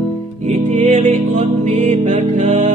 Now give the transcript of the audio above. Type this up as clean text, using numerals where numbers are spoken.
Itili onni.